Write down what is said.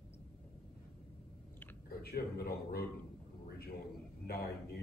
Coach, you haven't been on the road in regional in 9 years.